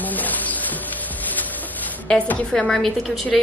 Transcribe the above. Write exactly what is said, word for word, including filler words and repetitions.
Momento. Essa aqui foi a marmita que eu tirei.